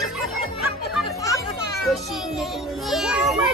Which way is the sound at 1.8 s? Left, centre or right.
Centre.